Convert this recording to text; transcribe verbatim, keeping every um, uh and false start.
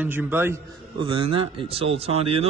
Engine bay. Other than that, it's all tidy enough.